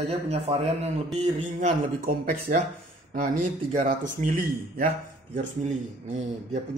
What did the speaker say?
Dia punya varian yang lebih ringan, lebih kompleks ya. Nah, ini 300 mili ya, 300 mili. Nih, dia punya.